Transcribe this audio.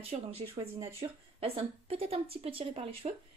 Donc j'ai choisi nature. Là, c'est peut-être un petit peu tiré par les cheveux.